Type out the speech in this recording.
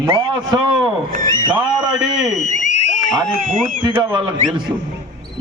మోసం, గారడి అని పూర్తిగా వాళ్ళకి తెలుసు.